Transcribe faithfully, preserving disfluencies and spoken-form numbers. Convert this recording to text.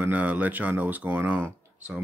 And uh, let y'all know what's going on. So.